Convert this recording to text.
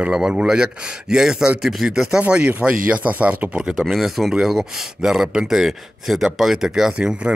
La válvula jack. Y ahí está el tip. Si te está falle y falle, ya estás harto, porque también es un riesgo. De repente se te apaga y te quedas sin freno.